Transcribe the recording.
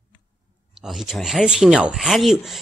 Oh, he turned. How does he know? How do you?